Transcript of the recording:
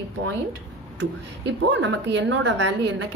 3.2. இப்போ நமக்கு என்னோட வேல்யூ என்ன?